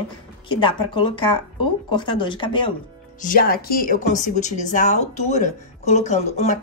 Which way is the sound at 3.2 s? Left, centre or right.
Left.